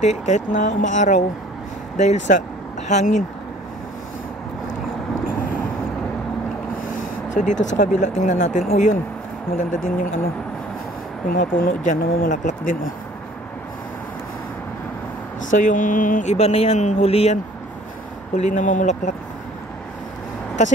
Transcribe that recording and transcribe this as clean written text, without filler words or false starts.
Kahit na umaaraw dahil sa hangin. So dito sa kabila, tingnan natin. Oh, yun. Maganda din yung ano, yung mga puno dyan, namumulaklak din, oh. So yung iba na yan, huli yan. Huli na mamulaklak. Kasi